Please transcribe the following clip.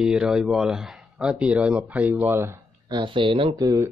200 V ហើយ220 V AC ហ្នឹងគឺ។